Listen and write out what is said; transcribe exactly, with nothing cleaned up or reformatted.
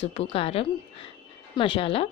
పసుపు, కారం, మసాలా.